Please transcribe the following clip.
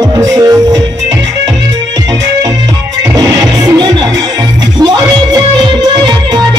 सुनो ना, मोरे जाइब।